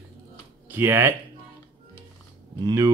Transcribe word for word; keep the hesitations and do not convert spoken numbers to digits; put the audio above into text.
Get new.